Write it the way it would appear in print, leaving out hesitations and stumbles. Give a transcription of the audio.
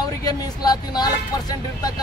ಅವರಿಗೆ ಮೀಸಲಾತಿ 4% ಇರ್ತಕ್ಕಂಥ.